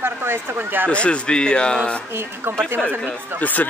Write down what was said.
This is the ceviche.